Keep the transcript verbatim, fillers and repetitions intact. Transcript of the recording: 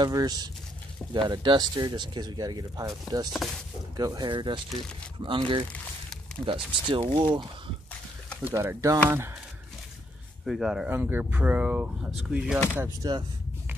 Covers. We got a duster, just in case we gotta get a pie with the duster. A goat hair duster from Unger. We got some steel wool. We got our Dawn. We got our Unger Pro uh, squeegee off type stuff.